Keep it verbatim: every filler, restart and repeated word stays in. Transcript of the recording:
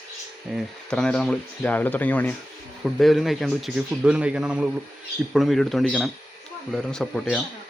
ഇത്ര നേരം നമ്മൾ രാവിലെ തുടങ്ങിയ പണിയാണ്. ഫുഡ് പോലും കഴിക്കാണ്ട്, ഉച്ചയ്ക്ക് ഫുഡ് പോലും കഴിക്കാണ്ട് നമ്മൾ ഇപ്പോഴും വീഡിയോ എടുത്തുകൊണ്ടിരിക്കണം. എല്ലാവരും സപ്പോർട്ട് ചെയ്യാം.